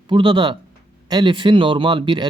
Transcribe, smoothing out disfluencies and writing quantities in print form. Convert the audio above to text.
Burada da elifin normal bir